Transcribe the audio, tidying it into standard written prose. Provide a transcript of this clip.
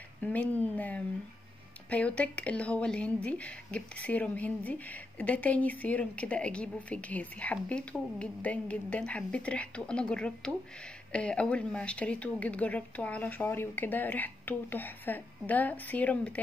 من بايوتك اللي هو الهندي، جبت سيروم هندي، ده تاني سيروم كده أجيبه في جهازي. حبيته جدا جدا، حبيت ريحته. أنا جربته أول ما اشتريته جيت جربته على شعري وكده، ريحته تحفة. ده سيروم بتاع.